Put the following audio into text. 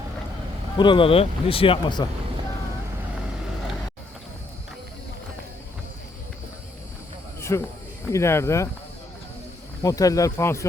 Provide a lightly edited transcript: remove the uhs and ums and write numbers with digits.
Buraları hiç yapmasa. Şu ileride oteller, pansiyon.